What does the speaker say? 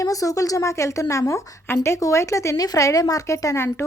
మేము సూకుల్ జుమాకి వెళ్తున్నాము. అంటే కువైట్లో దీన్ని ఫ్రైడే మార్కెట్ అని అంటూ.